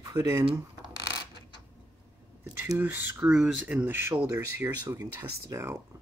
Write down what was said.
Put in the two screws in the shoulders here so we can test it out.